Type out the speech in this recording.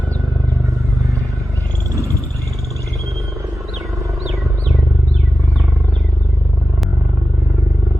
(no speech)